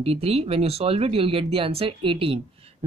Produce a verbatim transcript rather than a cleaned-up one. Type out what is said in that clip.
three. When you solve it, you'll get the answer eighteen.